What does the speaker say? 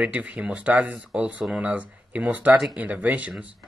Hemostasis, also known as hemostatic interventions,